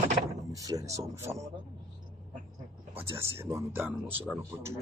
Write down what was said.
Na mefrɛ no sɛ ɔmɛfa me. Wate aseɛ? Na ɔmeda no sɔrɔ anɔpa.